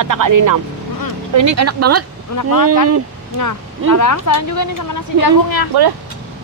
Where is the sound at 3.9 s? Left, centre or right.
Left.